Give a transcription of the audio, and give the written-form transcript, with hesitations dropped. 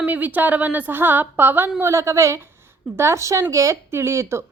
ವಿಚಾರವನ್ನು ಸಹ ಪವನ್ ಮೂಲಕವೇ ದರ್ಶನ್ಗೆ ತಿಳಿಯಿತು.